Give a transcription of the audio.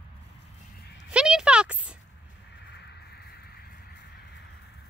Finian Fox!